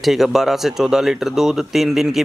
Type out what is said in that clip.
ठीक है, 12 से 14 लीटर दूध, 3 दिन की।